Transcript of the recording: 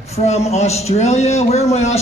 From Australia. Where are my